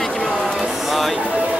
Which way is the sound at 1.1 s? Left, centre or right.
Right.